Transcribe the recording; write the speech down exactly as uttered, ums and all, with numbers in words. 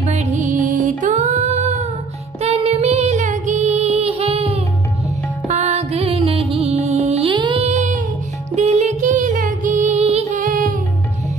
बढ़ी तो तन में लगी है, आग नहीं ये दिल की लगी है।